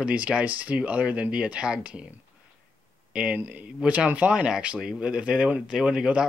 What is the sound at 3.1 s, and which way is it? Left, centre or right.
Speech, centre.